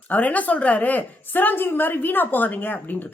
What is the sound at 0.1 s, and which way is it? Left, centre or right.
A woman's voice, left.